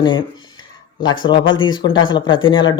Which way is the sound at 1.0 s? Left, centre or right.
Centre.